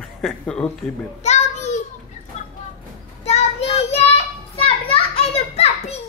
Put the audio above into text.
Ok, ben. T'as oublié ça blanc et le papillon.